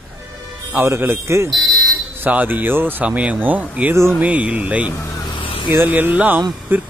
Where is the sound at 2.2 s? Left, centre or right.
Right.